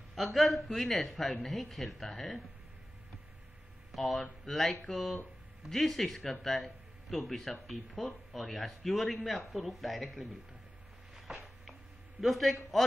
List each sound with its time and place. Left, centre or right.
0.1 s a man's voice: centre
3.9 s speech: centre
11.1 s a sound: centre
12.2 s speech: centre